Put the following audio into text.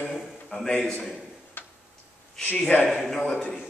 Amazing. She had humility.